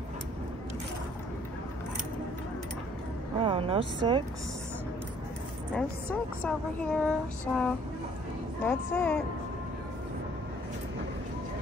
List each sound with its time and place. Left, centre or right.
3.3 s speech: centre
5.8 s a woman's voice: centre